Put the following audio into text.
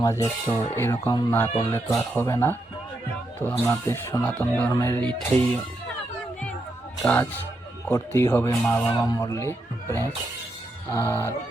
সমাজের তো এরকম না করলে তো আর হবে না। তো আমাদের সনাতন ধর্মের এটাই কাজ করতেই হবে মা বাবা মরলে ফ্রেন্ডস। আর।